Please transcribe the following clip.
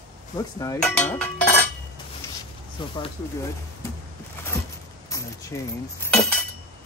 Looks nice, huh? So far, so good. And our chains.